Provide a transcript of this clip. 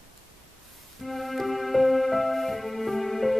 (no speech)